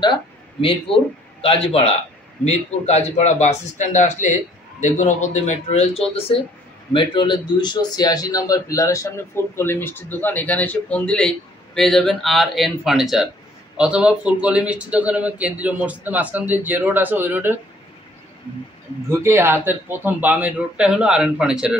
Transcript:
মিরপুর কাজীপাড়া। মিরপুর কাজীপাড়া বাস স্ট্যান্ডে আসলে দেখবেন ওপর দিয়ে মেট্রো রেল চলতেছে। মেট্রো রেলের 286 নম্বর পিলারের সামনে ফুলকলি মিষ্টির দোকান। এখানে এসে ফোন দিলেই পেয়ে যাবেন RN furniture. অথবা ফুলকলি মিষ্টির দোকান এবং কেন্দ্রীয় মসজিদের মাঝখান দিয়ে যে রোড আছে ওই রোডে ঢুকে হাতের প্রথম বামের রোডটাই হলো RN ফার্নিচারের।